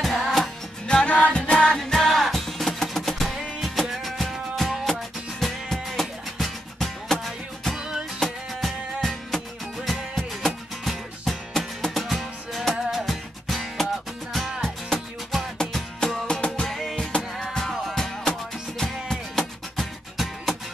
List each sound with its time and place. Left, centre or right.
0.0 s music: centre
0.8 s music: left
1.8 s music: centre
7.7 s music: centre
8.2 s music: centre
15.5 s music: centre
16.6 s music: centre
16.9 s music: left
17.6 s music: centre